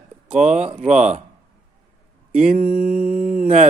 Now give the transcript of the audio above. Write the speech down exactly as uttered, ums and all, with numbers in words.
Ka, ra. İnnel.